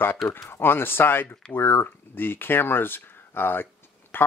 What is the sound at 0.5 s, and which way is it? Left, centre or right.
Speech, left.